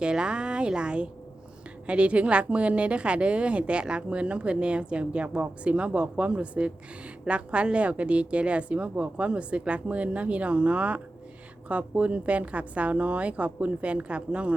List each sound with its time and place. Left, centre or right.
0.0 s a woman's voice: centre